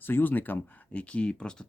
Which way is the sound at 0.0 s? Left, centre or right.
Left.